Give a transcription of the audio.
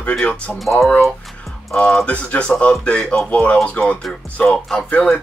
Video tomorrow. This is just an update of what I was going through. So I'm feeling